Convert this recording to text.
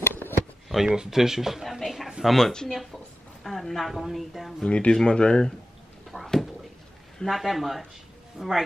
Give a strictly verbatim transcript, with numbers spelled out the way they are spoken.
Oh, you want some tissues? I may have some How much? Sniffles. I'm not gonna need that much. You need this much right here? Probably. Not that much. Right.